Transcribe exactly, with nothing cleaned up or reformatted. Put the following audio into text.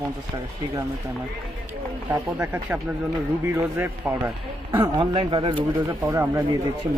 পঞ্চাশ টাকা, শিগ্রামের প্রাইমার। তারপর দেখাচ্ছি আপনার জন্য রুবি রোজের powder, online powder. Ruby রোজের পাউডার আমরা নিয়ে দিচ্ছি।